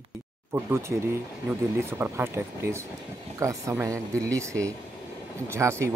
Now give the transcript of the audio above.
Puducherry New Delhi superfast express का समय दिल्ली से झांसी।